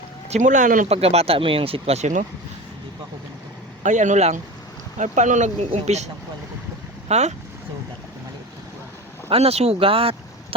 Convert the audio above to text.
Simula na ng pagkabata mo yung sitwasyon, no? Hindi pa ako ganito. Ay, ano lang. Ay, paano nag-umpis? Sugat lang po ang likod ko. Ha? Sugat. Maliit pa po. Ah, nasugat.